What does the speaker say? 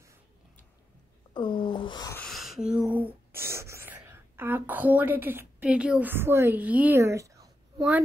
Oh, shoot. I recorded this video for years. One.